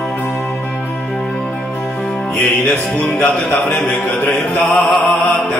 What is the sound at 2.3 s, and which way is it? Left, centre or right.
Music, left.